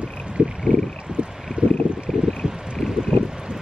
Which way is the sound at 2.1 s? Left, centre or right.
Centre.